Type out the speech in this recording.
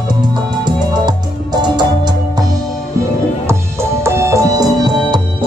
(no speech)